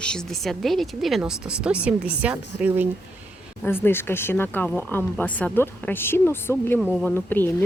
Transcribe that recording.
69,90, 170 гривень. Знижка ще на каву Амбасадор, розчинну сублімовану преміум.